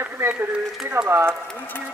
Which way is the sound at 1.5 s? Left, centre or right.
Left.